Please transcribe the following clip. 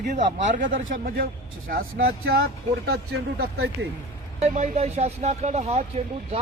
मार्गदर्शन म्हणजे शासनाच्या कोर्टात चेंडू टाकता येते. काय माहित आहे शासनाकडे हा चेंडू.